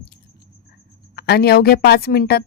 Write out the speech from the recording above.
आणि अवघ्या 5 मिनिटात.